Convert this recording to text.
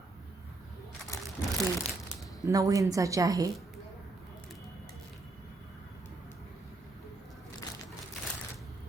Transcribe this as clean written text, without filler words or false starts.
हे 9 इंचाचे आहे.